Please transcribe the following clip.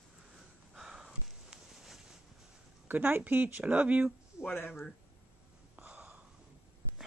Good night, Peach. I love you. Whatever.